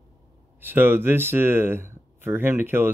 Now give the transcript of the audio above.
So this, for him to kill